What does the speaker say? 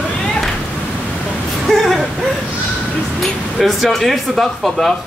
Is het jouw eerste dag vandaag?